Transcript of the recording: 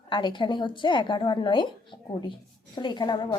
আর এখানে হচ্ছে 11 আর 9 20। তাহলে এখানে আমরা।